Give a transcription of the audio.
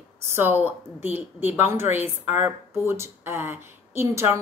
So the boundaries are put in terms